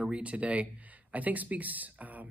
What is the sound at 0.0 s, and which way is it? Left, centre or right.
Speech, right.